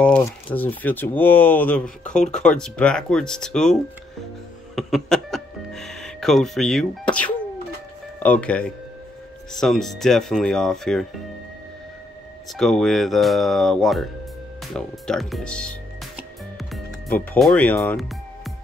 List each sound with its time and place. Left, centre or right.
0.0 s speech: centre
4.7 s music: centre
8.2 s speech: centre
12.4 s speech: centre
16.5 s music: centre